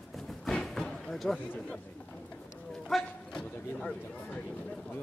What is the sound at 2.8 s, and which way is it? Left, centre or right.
Speech, centre.